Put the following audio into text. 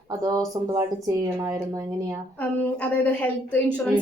അതോ സ്വന്തമായിട്ട് ചെയ്യണമായിരുന്നോ? എങ്ങനെയാ? അതായത് ഹെൽത്ത് ഇൻഷുറൻസ്.